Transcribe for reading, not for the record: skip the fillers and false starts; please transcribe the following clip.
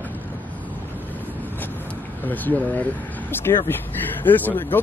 Unless you want to ride it. I'm scared for you. Go.